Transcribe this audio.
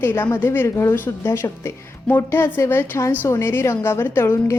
तेलामध्ये विरघळू सुद्धा शकते. मोठ्या आचेवर छान सोनेरी रंगावर तळून घ्यायचे.